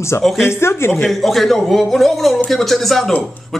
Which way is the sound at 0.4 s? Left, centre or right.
Left.